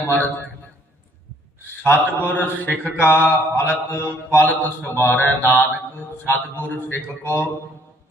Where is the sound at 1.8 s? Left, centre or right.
Left.